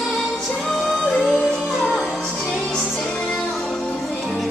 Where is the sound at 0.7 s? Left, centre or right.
Centre.